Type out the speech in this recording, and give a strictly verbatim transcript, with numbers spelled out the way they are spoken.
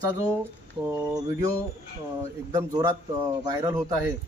चा जो अ, व्हिडिओ अ, एकदम जोरात अ, व्हायरल होत आहे.